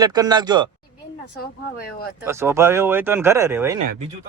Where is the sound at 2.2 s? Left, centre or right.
Centre.